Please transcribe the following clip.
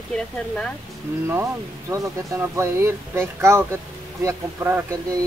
Quiere hacer nada. No, solo que este no puede ir. Pescado que fui a comprar aquel día.